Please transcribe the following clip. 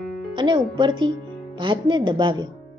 અને ઉપરથી ભાતને દબાવ્યો.